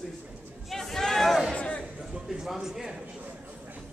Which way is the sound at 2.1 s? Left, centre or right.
Centre.